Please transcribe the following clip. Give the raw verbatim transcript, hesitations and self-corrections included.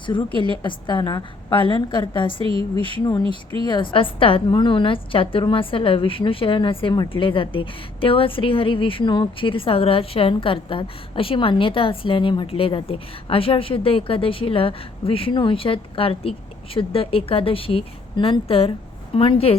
सुरू केले असताना पालनकर्ता श्री विष्णू निष्क्रिय असतात, म्हणूनच चातुर्मासाला विष्णुशयन असे म्हटले जाते. तेव्हा श्रीहरी विष्णू क्षीरसागरात शयन करतात अशी मान्यता असल्याने म्हटले जाते. आषाढ शुद्ध एकादशीला विष्णू शत कार्तिक शुद्ध एकादशी नंतर म्हणजेच.